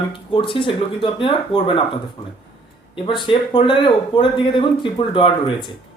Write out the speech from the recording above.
আমি কি করছি সেগুলো কিন্তু আপনারা করবেন আপনাদের ফোনে। এবার সেভ ফোল্ডারের ওপরের দিকে দেখুন ট্রিপল ডট রয়েছে।